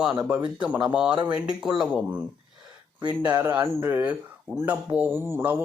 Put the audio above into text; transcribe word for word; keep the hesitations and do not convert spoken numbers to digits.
அனுபவித்து மனமாற வேண்டிக் கொள்ளவும். பின்னர் அன்று உண்ணப்போகும் உணவு.